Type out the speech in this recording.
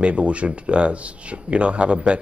Maybe we should, have a better.